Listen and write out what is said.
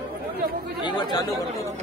एक बार चालू कर दो।